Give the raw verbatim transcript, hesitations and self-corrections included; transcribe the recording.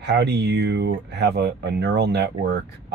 How do you have a, a neural network